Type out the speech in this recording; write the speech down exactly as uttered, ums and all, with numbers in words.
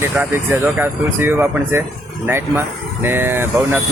Traffic છે. જો કે આ તુલસી વિવાહ પણ છે નાઇટમાં ને ભવનાથ.